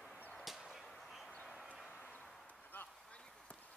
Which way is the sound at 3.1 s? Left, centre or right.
Left.